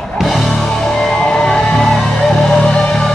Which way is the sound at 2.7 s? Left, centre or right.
Centre.